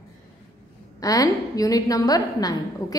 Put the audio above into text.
and unit number 9. Okay.